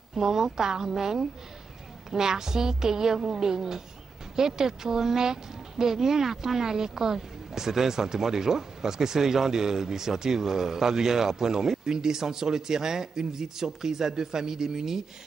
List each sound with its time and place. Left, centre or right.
0.1 s speech: centre